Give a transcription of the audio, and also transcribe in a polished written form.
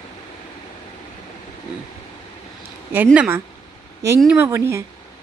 என்னம்மா எங்கேம்மா போனீங்க?